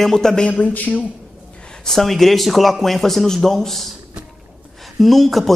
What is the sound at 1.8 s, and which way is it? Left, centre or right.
Speech, centre.